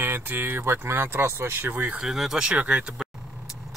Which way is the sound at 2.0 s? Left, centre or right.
Centre.